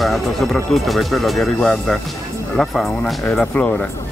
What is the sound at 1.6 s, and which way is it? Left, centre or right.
Speech, centre.